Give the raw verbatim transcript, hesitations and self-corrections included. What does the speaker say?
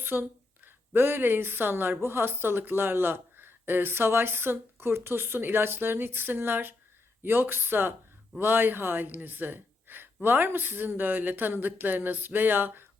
Böyle insanlar bu hastalıklarla e, savaşsın, kurtulsun, ilaçlarını içsinler. Yoksa vay halinize. Var mı sizin de öyle tanıdıklarınız veya